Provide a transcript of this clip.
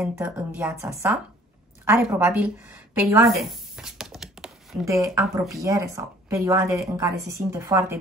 În viața sa. Are probabil perioade de apropiere sau perioade în care se simte foarte